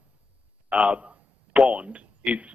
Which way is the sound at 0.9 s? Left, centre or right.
Right.